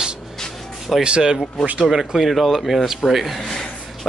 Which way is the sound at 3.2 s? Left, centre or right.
Centre.